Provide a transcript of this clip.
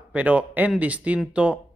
pero en distinto